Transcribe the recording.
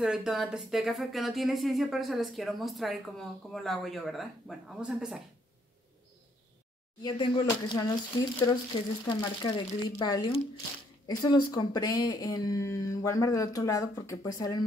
Ahorita una tacita de café que no tiene ciencia, pero se las quiero mostrar y cómo lo hago yo, ¿verdad? Bueno, vamos a empezar. Ya tengo lo que son los filtros, que es de esta marca de Great Value. Estos los compré en Walmart del otro lado porque pues salen